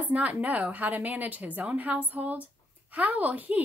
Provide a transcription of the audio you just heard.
not know how to manage his own household, how will he